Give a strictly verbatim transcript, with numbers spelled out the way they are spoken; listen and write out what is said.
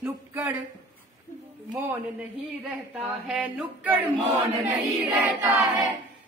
नुक्कड़ मौन नहीं रहता है, नुक्कड़ मौन नहीं रहता है।